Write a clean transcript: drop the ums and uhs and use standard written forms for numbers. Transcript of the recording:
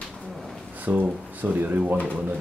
So they already warned the owner.